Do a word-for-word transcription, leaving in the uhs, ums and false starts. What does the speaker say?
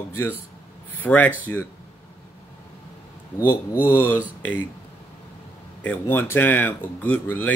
Just fractured what was a at one time a good relationship.